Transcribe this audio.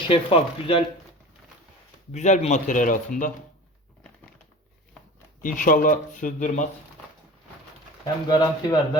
Şeffaf, güzel güzel bir materyal aslında. İnşallah sızdırmaz. Hem garanti verdiler.